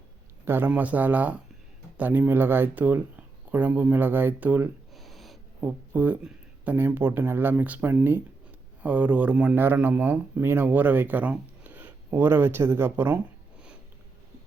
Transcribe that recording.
கரம் மசாலா, தனி மிளகாய்த்தூள், குழம்பு மிளகாய்த்தூள், உப்பு தனியும் போட்டு நல்லா மிக்ஸ் பண்ணி ஒரு ஒரு மணி நேரம் நம்ம மீனை ஊற வைக்கிறோம். ஊற வச்சதுக்கப்புறம்.